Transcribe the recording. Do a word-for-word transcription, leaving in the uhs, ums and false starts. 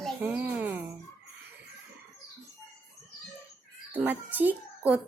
হ্যাঁ, তোমার চিক।